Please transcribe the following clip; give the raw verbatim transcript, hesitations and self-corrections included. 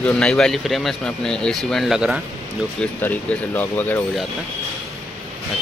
जो नई वाली फ्रेम है इसमें अपने एसी वेंट लग रहा है, जो कि इस तरीके से लॉक वगैरह हो जाता है।